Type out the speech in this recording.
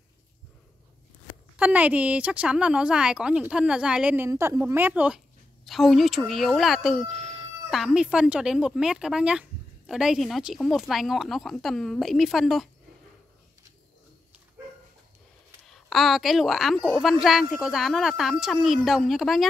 Thân này thì chắc chắn là nó dài, có những thân là dài lên đến tận 1 mét rồi. Hầu như chủ yếu là từ 80 phân cho đến 1 mét các bác nhá. Ở đây thì nó chỉ có một vài ngọn nó khoảng tầm 70 phân thôi. Cái lụa ám cổ Văn Giang thì có giá nó là 800.000 đồng nha các bác nhá.